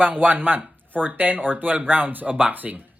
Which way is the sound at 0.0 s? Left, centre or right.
Right.